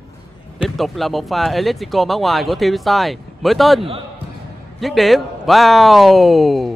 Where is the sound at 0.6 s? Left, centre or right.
Centre.